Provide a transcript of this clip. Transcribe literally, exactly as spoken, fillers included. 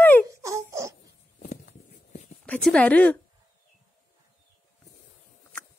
Baju baru.